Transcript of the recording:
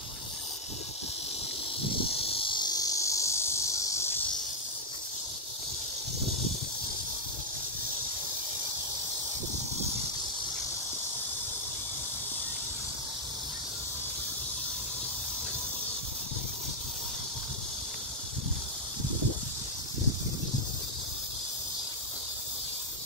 (no speech)